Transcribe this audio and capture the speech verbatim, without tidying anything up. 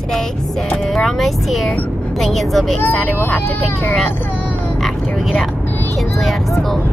Today, so we're almost here. I think Kinsley will be excited. We'll have to pick her up after we get out Kinsley out of school.